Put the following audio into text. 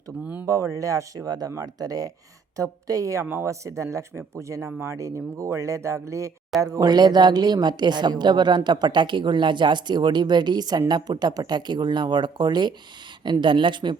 ತುಂಬ ಒಳ್ಳೆಯ ಆಶೀರ್ವಾದ ಮಾಡ್ತಾರೆ. ತಪ್ಪದೆ ಈ ಅಮಾವಾಸ್ಯೆ ಧನಲಕ್ಷ್ಮಿ ಪೂಜೆನ ಮಾಡಿ, ನಿಮಗೂ ಒಳ್ಳೆಯದಾಗಲಿ, ಎಲ್ಲರಿಗೂ ಒಳ್ಳೆಯದಾಗಲಿ. ಮತ್ತು ಶಬ್ದ ಬರೋಂಥ ಪಟಾಕಿಗಳ್ನ ಜಾಸ್ತಿ ಹೊಡಿಬೇಡಿ, ಸಣ್ಣ ಪುಟ್ಟ ಪಟಾಕಿಗಳ್ನ ಹೊಡ್ಕೊಳ್ಳಿ. ಧನಲಕ್ಷ್ಮಿ.